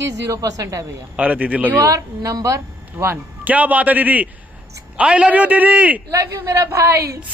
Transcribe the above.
0% है भैया। अरे दीदी, love you are number 1। क्या बात है दीदी, I love you दीदी, लव you मेरा भाई।